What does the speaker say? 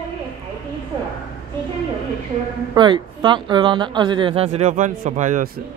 瑞芳的20点36分，首排热是。